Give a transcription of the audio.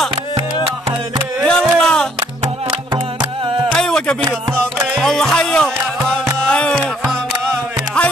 يلا. أيوه كبير، الله حيو. أيوة.